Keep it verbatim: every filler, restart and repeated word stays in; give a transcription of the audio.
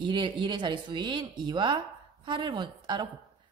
일의, 일의 자릿수인 이와 팔을 따로.